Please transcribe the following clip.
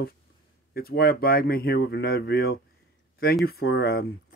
It's Wyatt Blagman here with another video. Thank you for